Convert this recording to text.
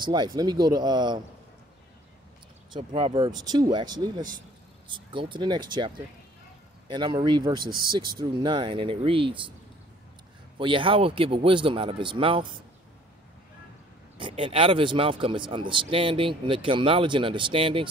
Life. Let me go to Proverbs 2, actually. Let's go to the next chapter. And I'm going to read verses 6 through 9. And it reads, For Yahweh giveth wisdom out of his mouth, and out of his mouth cometh understanding, come knowledge and understanding.